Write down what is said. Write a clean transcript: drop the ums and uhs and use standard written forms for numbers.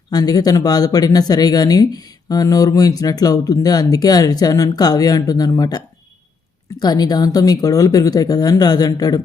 అందుకే తను బాధపడినా సరే కానీ నోరు మూయించినట్లు అవుతుంది, అందుకే అరిచాను అని కావ్య అంటుందన్నమాట. కానీ దాంతో మీ గొడవలు పెరుగుతాయి కదా అని రాజు అంటాడు.